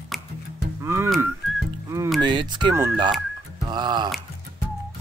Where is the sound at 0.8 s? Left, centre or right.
Centre.